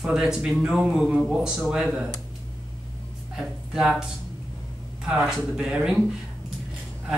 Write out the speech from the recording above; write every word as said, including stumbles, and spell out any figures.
For there to be no movement whatsoever at that part of the bearing.